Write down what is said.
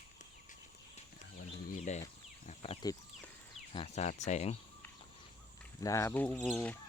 วันนี้แดดพระอาทิตย์ สาดแสง ลาบูบู